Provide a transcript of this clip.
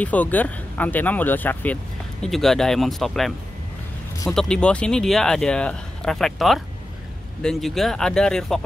Defogger, antena model shark fin. Ini juga ada high mount stop lamp. Untuk di bawah sini dia ada reflektor dan juga ada rear fog